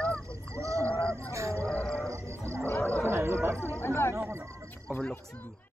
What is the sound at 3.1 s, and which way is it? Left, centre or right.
Music, right.